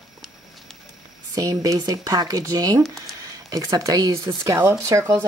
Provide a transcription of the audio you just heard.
Same basic packaging, except I use the scallop circles.